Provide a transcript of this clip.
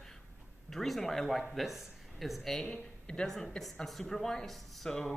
The reason why I like this is A, it's unsupervised, so